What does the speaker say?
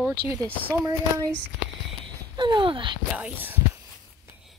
Forward to this summer, guys, and all that, guys.